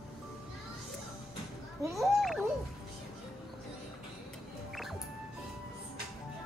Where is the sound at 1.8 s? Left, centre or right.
Centre.